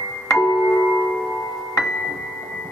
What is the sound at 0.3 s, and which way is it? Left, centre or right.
Music, left.